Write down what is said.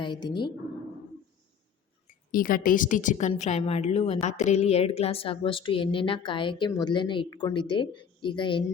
ಇದ್ದೀನಿ. ಈಗ tasty chicken fry ಮಾಡಲು ಒಂದು ಪಾತ್ರೆಯಲ್ಲಿ 2 ಗ್ಲಾಸ್ ಆಗುವಷ್ಟು ಎಣ್ಣೆನ ಕಾಯೋಕ್ಕೆ ಮೊದಲೇ ಇಟ್ಕೊಂಡಿದ್ದೆ. ಈಗ ಎಣ್ಣೆ.